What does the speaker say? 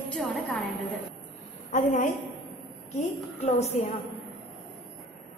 ആണ് കാണേണ്ടത്. അതിനായി കീ ക്ലോസ് ചെയ്യണം.